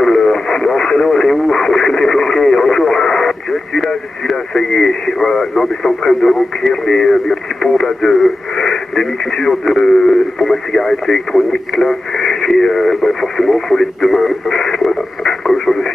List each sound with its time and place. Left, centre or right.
0.0 s speech: centre